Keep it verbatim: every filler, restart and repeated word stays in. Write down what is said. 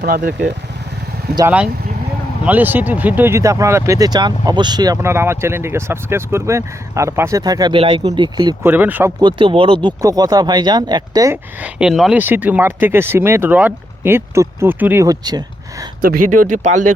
আপনাদেরকে জানাই। Knowledge city video যদি আপনারা পেতে চান, অবশ্যই আপনারা আমার চ্যানেলটিকে সাবস্ক্রাইব করবেন আর পাশে থাকা বেল আইকনটি ক্লিক করবেন। সব করতে বড় দুঃখ কথা ভাইজান একটাই, এই নলেজ সিটি মাঠ থেকে সিমেন্ট, রড, ইট চুরি হচ্ছে। তো ভিডিওটি পারলে।